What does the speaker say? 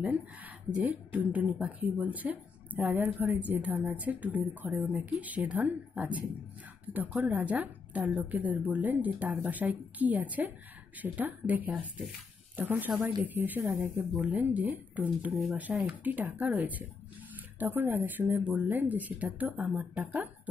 যে টুনটুনি পাখি বলছে রাজার ঘরে যে ধন আছে টুনির ঘরেও নাকি সে ধন আছে। তো তখন রাজা তার লোকেদের বললেন যে তার বাসায় কি আছে সেটা দেখে আসতে। তখন সবাই দেখে এসে রাজাকে বললেন যে টুনটুনির বাসায় একটি টাকা রয়েছে। তখন রাজা শুনে বললেন যে সেটা তো আমার টাকা।